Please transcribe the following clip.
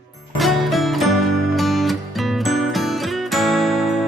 (no speech)